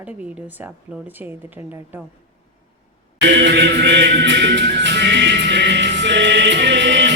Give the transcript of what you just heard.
Videos upload ചെയ്തിട്ടുണ്ട് കേട്ടോ. Ringing, sweetly singing.